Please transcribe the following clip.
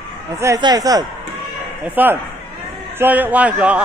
会使会使会使会使，所以我就。